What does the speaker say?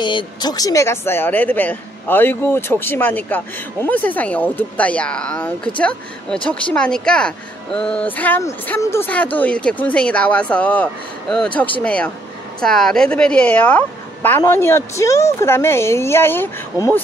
적심해 갔어요. 레드벨. 아이고 적심하니까 어머 세상에 어둡다 야. 그쵸? 적심하니까 3도 4도 이렇게 군생이 나와서 적심해요. 자, 레드벨이에요. 10,000원이었죠? 그 다음에 이 아이 어머.